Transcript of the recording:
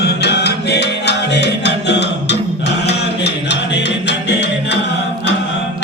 நானே நானே நன்னா நானே நானே நன்னே நாம்.